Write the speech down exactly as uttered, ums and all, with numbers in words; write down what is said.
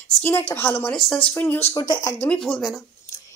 স্কিনে একটা ভালো মানের সানস্ক্রিন ইউজ করতে একদমই ভুলবে না।